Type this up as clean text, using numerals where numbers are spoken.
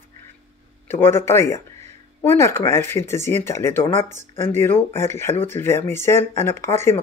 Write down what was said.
تقعد طرية. وهنا راكم عارفين التزيين تاع les donuts، نديرو هاد الحلوة ال vermicelle، أنا بقات لي.